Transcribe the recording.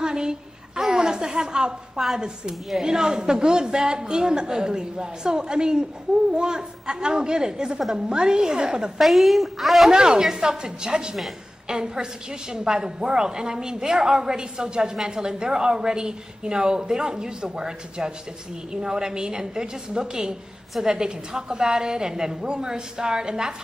Honey, I want us to have our privacy. You know, the good, bad, and the ugly. Right. So, I mean, who wants, I don't get it. Is it for the money? Is it for the fame? I don't know. Opening yourself to judgment and persecution by the world. And I mean, they're already so judgmental, and they're already, you know, they don't use the word to judge to see, you know what I mean? And they're just looking so that they can talk about it, and then rumors start, and that's